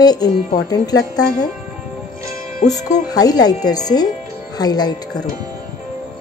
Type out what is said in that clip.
Important लगता है उसको हाइलाइटर से हाईलाइट करो।